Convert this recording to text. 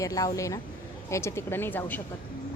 लावले ना, याच्या तिकडं नाही जाऊ शकत.